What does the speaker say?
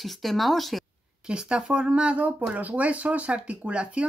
Sistema óseo, que está formado polos huesos, articulacións.